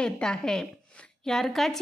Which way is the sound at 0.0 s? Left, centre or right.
Centre.